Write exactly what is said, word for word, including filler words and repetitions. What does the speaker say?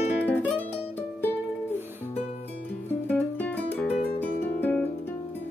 (no speech)